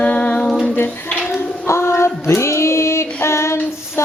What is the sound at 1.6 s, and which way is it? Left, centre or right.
Female singing, left.